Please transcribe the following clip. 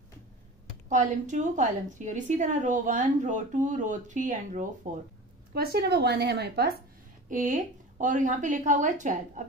Column 2, column 3 और इसी तरह row 1, row 2, row 3 and row 4। Question number 1 है हमारे पास ए और यहाँ पे लिखा हुआ है 12। अब